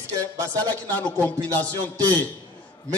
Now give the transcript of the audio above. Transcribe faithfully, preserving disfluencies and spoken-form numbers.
Basalaki nanu compilation te.